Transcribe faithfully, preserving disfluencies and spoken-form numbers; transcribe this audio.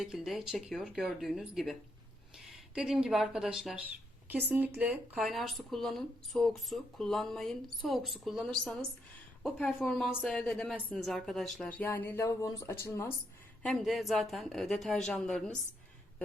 Şekilde çekiyor gördüğünüz gibi. Dediğim gibi arkadaşlar, kesinlikle kaynar su kullanın, soğuk su kullanmayın. Soğuk su kullanırsanız o performansı elde edemezsiniz arkadaşlar. Yani lavabonuz açılmaz. Hem de zaten deterjanlarınız